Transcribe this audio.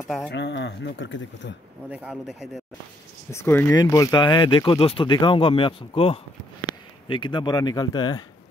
है। हाँ, नो करके देखो तो। वो देख, आलू दिखाई दे रहा है। इसको इंगेन बोलता है। देखो दोस्तों, दिखाऊंगा मैं आप सबको ये कितना बड़ा निकलता है।